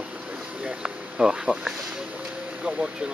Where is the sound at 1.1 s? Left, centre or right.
Right.